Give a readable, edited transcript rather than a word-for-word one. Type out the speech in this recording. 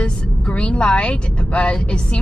Green light, but it seems